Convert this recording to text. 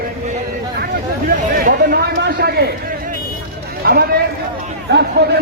গত 9 মাস আগে আমাদের রাজপথে।